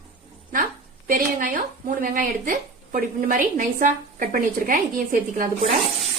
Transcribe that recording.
நான் பெரிய வெங்காயம் 3 வெங்காயம் எடுத்து பொடி இந்த மாதிரி நைஸா கட் பண்ணி வச்சிருக்கேன். இதையும் சேர்த்திக்கலாம் அது கூட.